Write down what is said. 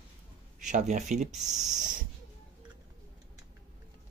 Chavinha Phillips.